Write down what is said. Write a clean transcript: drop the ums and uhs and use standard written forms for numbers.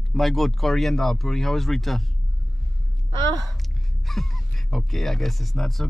My goat curry and dhalpuri. How is Rita? Oh. Okay, I guess it's not so